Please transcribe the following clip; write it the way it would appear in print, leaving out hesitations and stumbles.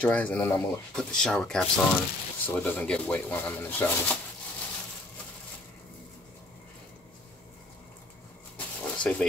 And then I'm gonna put the shower caps on so it doesn't get wet while I'm in the shower. I want to say they